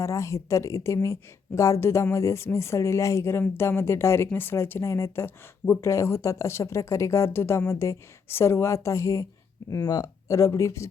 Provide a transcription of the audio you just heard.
आहे. तर इथे मी गार दुधामध्येच मिसळलेले आहे. गरम दुधामध्ये डायरेक्ट मिसळायचे नाही, नाहीतर गुठळ्या होतात. अशा प्रकारे गार दुधामध्ये सर्व आता हे रबडी.